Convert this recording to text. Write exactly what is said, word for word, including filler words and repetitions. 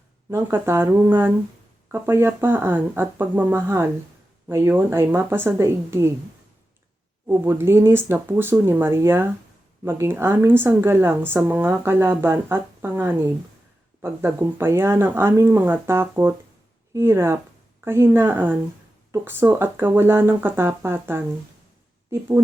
Ng katarungan, kapayapaan at pagmamahal ngayon ay mapasadaigdig. Ubod linis na puso ni Maria, maging aming sanggalang sa mga kalaban at panganib, pagtagumpayan ang aming mga takot, hirap, kahinaan, tukso at kawalan ng katapatan. Tipunin.